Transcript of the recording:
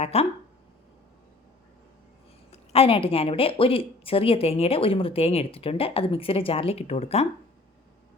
അതിനായിട്ട് ഞാനിവിടെ ഒരു ചെറിയ തേങ്ങയുടെ ഒരു മുറി തേങ്ങ എടുത്തിട്ടുണ്ട്. അത് മിക്സിയുടെ ജാറിലേക്ക് ഇട്ട് കൊടുക്കാം.